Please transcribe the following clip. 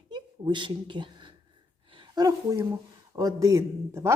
І вишеньки. Рахуємо. 1, 2.